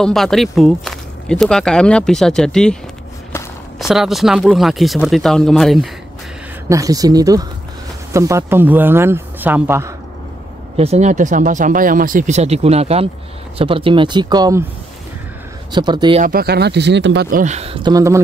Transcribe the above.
4000 itu KKM-nya bisa jadi 160 lagi seperti tahun kemarin. Nah, di sini tuh tempat pembuangan sampah. Biasanya ada sampah-sampah yang masih bisa digunakan seperti Magicom, seperti apa, karena di sini tempat teman-teman.